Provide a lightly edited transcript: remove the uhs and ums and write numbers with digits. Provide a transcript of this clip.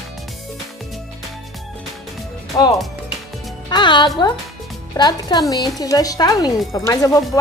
Ó, a água praticamente já está limpa, mas eu vou